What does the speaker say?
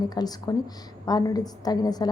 కలుసుకొని వారి నుండి తగిన సలహా.